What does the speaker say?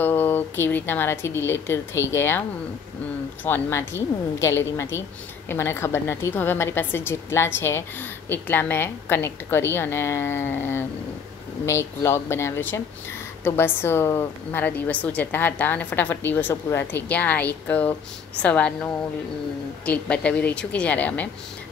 કેવી રીતના મારાથી ડિલીટ થઈ ગયા ફોનમાંથી, ગેલેરીમાંથી, એ મને ખબર નથી. તો હવે મારી પાસે જેટલા છે એટલા મેં કનેક્ટ કરી અને મેં એક વ્લોગ બનાવ્યો છે. તો બસ મારા દિવસો જતા હતા અને ફટાફટ દિવસો પૂરા થઈ ગયા. આ એક સવારનો ક્લિપ બતાવી રહી છું કે જ્યારે અમે